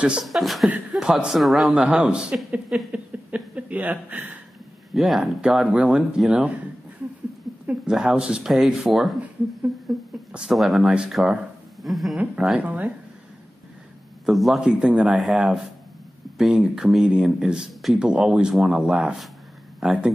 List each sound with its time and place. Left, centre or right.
0.0 s speech: centre
1.8 s speech: centre
2.9 s a sound: centre
4.9 s speech: centre
7.8 s speech: centre
10.3 s speech: centre
12.2 s speech: centre
14.2 s speech: centre